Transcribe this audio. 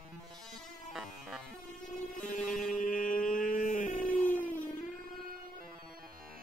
(no speech)